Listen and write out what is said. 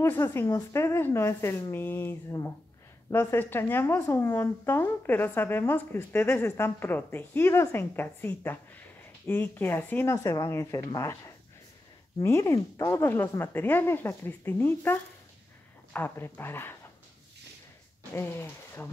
Curso sin ustedes no es el mismo. Los extrañamos un montón, pero sabemos que ustedes están protegidos en casita y que así no se van a enfermar. Miren todos los materiales, la Cristinita ha preparado. Eso.